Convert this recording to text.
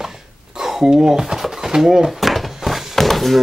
Cool, cool. And